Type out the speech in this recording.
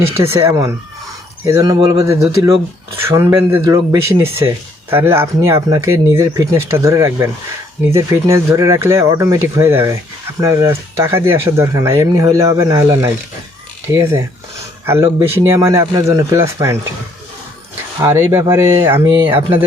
জিনিসটা হচ্ছে এমন। এজন্য বলবো যে যদি লোক শুনবেন যে লোক বেশি নিচ্ছে, তাহলে আপনি আপনাকে নিজের ফিটনেসটা ধরে রাখবেন। নিজের ফিটনেস ধরে রাখলে অটোমেটিক হয়ে যাবে, আপনার টাকা দিয়ে আসার দরকার নাই, এমনি হইলে হবে, না হলে নাই, ঠিক আছে। আর লোক বেশি নেওয়া মানে আপনার জন্য প্লাস পয়েন্ট। আর এই ব্যাপারে আমি আপনাদের।